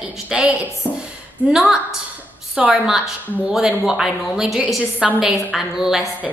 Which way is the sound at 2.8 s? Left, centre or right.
Centre.